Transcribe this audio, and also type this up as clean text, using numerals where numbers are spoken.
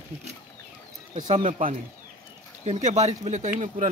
सबमे पानी किनके बारिश भेलै तहीमे पूरा।